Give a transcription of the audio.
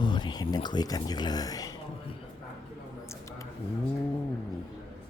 นี่เห็นยังคุยกันอยู่เลย โอ้